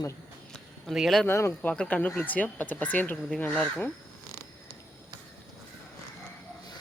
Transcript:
அந்த இலை இருந்தால் நமக்கு பார்க்க கண்ணு குளிர்ச்சியாக பச்சை பசேன்னு இருக்கும் பார்த்தீங்கன்னா நல்லாயிருக்கும்.